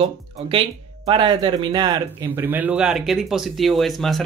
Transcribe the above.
¿Ok? Para determinar, en primer lugar, qué dispositivo es más